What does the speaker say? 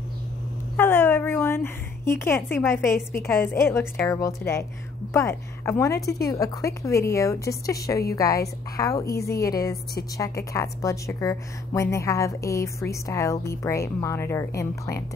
Hello everyone. You can't see my face because it looks terrible today, but I wanted to do a quick video just to show you guys how easy it is to check a cat's blood sugar when they have a FreeStyle Libre monitor implanted.